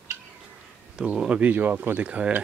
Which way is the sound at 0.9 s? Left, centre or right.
Centre.